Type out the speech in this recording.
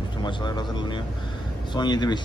Bütün maçlar hazırlanıyor. Son 7